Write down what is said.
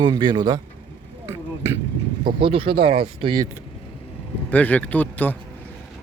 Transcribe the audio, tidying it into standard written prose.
Колумбіну, да? Походу, що да, раз стоїть пижик тут, то.